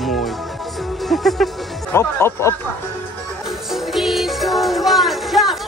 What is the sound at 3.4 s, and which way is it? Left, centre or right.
Music, centre.